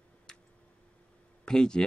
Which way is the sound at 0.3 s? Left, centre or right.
Centre.